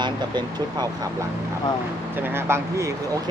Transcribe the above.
จะเป็นชุดเพลาขับหลังครับ อ่า ใช่ไหมฮะบางที่คือโอเค